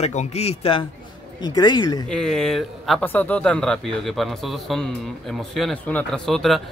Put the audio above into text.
Reconquista. Increíble. Ha pasado todo tan rápido que para nosotros son emociones una tras otra.